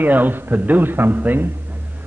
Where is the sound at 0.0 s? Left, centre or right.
Right.